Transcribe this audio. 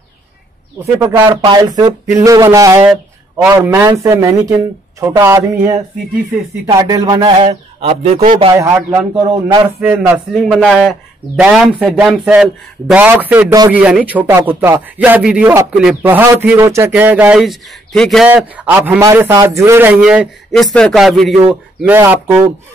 उसी प्रकार पाइल से पिल्लो बना है और मैन से मैनिकिन छोटा आदमी है, सिटी से सिटाडेल बना है। आप देखो, by heart learn करो। नर्स से नर्सलिंग बना है, डैम से dam cell, dog से डॉगी यानी छोटा कुत्ता। यह वीडियो आपके लिए बहुत ही रोचक है गाइज, ठीक है। आप हमारे साथ जुड़े रहिए। इस तरह का वीडियो मैं आपको।